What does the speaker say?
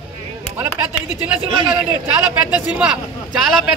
మన పెద్ద, ఇది చిన్న సినిమా కాదండి, చాలా పెద్ద సినిమా, చాలా పెద్ద.